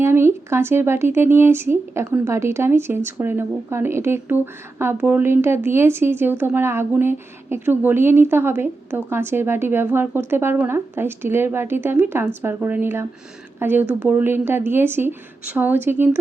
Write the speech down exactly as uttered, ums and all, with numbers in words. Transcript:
আমি কাঁচের বাটিতে নিয়েছি, এখন বাটিটা আমি চেঞ্জ করে নেব, কারণ এটা একটু বোরোলিনটা দিয়েছি যেহেতু আমার আগুনে একটু গলিয়ে নিতে হবে, তো কাঁচের বাটি ব্যবহার করতে পারবো না, তাই স্টিলের বাটিতে আমি ট্রান্সফার করে নিলাম। আর যেহেতু বোরোলিনটা দিয়েছি সহজে কিন্তু।